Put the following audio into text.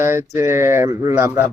যে আমরা।